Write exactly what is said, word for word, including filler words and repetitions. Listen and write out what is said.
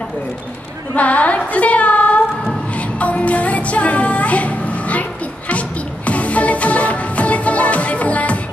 음악 주세요. 오묘해져. Heartbeat, heartbeat. Fall for love, fall for love, fall for love.